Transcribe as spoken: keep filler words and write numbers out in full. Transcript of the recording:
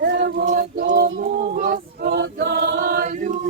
Дому господарю.